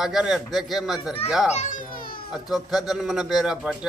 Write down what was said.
अगर हृदय के मैं धर गया, और चौथे दिन मन्नै बेरा पाट्या।